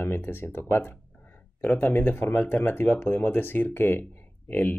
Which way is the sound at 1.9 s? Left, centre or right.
Left.